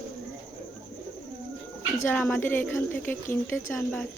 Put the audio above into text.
যারা আমাদের এখান থেকে কিনতে চান।